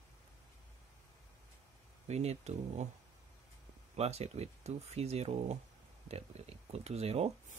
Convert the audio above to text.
We need to plus it with 2v0, that will equal to 0.